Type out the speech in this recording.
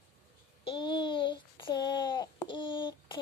I K I K.